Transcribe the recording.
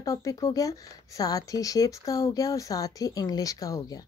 Topic हो गया, साथ ही शेप्स का हो गया और साथ ही इंग्लिश का हो गया।